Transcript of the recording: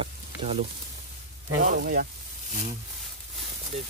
Cho luôn. Đó luôn hả vậy? Ừ.